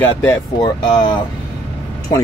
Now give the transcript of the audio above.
Got that for 20.